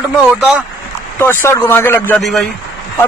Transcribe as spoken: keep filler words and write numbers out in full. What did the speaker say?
में होता तो इस साइड घुमा के लग जाती भाई। अब।